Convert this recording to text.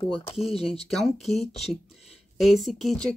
Aqui, gente, que é um kit. Esse kit aqui.